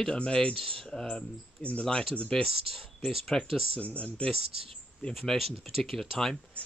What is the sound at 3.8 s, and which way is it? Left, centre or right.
Speech, left.